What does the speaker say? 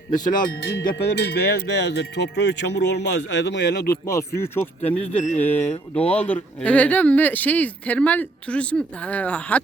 Mesela bizim depelerimiz beyaz beyazdır. Toprağı çamur olmaz. Adamın eline tutmaz. Suyu çok temizdir. Doğaldır. Evet, şey termal turizm hat.